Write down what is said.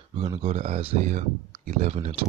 We're going to go to Isaiah 11 and